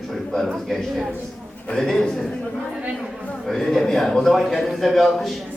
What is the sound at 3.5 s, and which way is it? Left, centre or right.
Speech, centre.